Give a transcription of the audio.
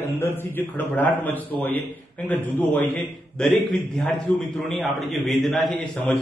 અંદરથી જે ખળભળાટ મચતો હોય છે, કંઈક જુદો હોય છે. દરેક વિદ્યાર્થીઓ મિત્રોની આપણે જે વેદના છે એ સમજ.